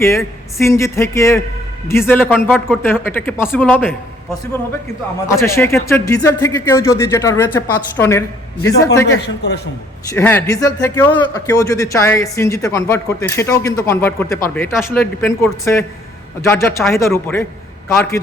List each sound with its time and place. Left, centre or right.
0.6 s speech: centre
2.3 s a man's voice: centre
2.8 s speech: centre
5.3 s speech: centre
9.0 s speech: left
10.1 s speech: centre